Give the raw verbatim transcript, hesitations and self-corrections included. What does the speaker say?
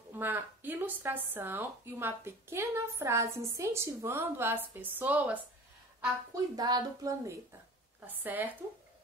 Uma ilustração e uma pequena frase incentivando as pessoas a cuidar do planeta, tá certo?